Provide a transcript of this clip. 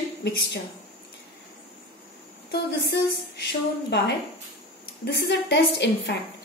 Mixture. So this is shown by, this is a test in fact.